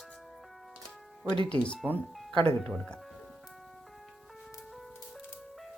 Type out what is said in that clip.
1 teaspoon കടുകിട്ട് കൊടുക്കാം.